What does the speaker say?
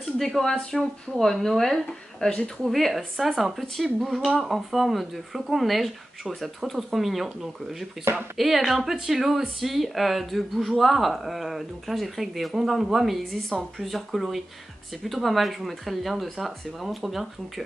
Petite décoration pour Noël, j'ai trouvé ça, c'est un petit bougeoir en forme de flocon de neige. Je trouve ça trop trop trop mignon, donc j'ai pris ça. Et il y avait un petit lot aussi de bougeoirs, donc là j'ai pris avec des rondins de bois, mais il existe en plusieurs coloris. C'est plutôt pas mal, je vous mettrai le lien de ça, c'est vraiment trop bien. Donc